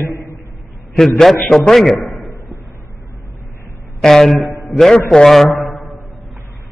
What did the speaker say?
His death shall bring it. And therefore,